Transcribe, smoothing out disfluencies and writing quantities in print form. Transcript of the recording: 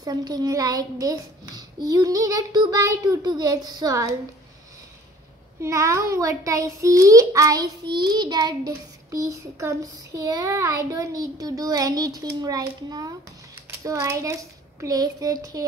Something like this. You need a 2 by 2 to get solved. Now what I see that this piece comes here. I don't need to do anything right now. So I just place it here.